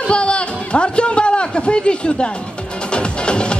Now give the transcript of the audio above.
Балаков. Артем Балаков, иди сюда.